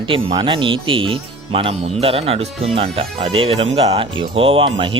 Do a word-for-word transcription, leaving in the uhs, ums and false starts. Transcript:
మన నీతి మన ముందర నడుస్తుందంట. అదేవిధంగా యెహోవా మహిమ.